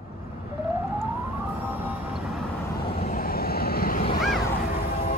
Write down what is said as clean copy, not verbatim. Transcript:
(no speech)